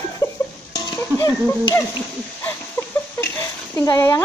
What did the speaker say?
Tinggal Yayang.